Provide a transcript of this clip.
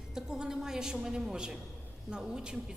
Такого немає, що ми не можемо. Научимо.